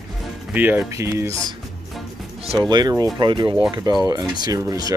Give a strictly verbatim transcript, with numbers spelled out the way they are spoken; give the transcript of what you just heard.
V I Ps. So later we'll probably do a walkabout and see everybody's jacket.